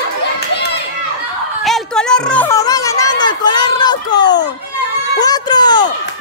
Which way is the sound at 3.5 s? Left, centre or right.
Centre.